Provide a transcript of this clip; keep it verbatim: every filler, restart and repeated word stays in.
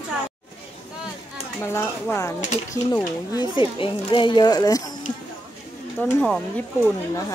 มะระหวานพริกขี้หนูยี่สิบเองได้เยอะเลย ต้นหอมญี่ปุ่นนะคะ